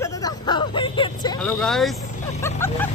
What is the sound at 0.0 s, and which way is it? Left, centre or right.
Vehicle, centre.